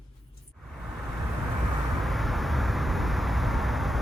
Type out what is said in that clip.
(no speech)